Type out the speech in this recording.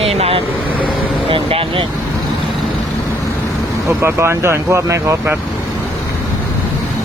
นี่มา เหมือนกันนี่ อุปกรณ์ส่วนควบไม่ครบครับ